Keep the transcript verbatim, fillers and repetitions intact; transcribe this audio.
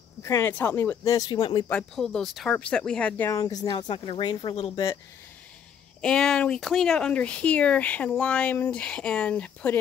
Kranitz helped me with this. We went and we, I pulled those tarps that we had down because now it's not going to rain for a little bit. And we cleaned out under here and limed and put in.